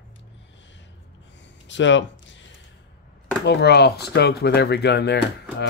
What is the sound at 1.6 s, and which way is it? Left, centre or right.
Speech, left.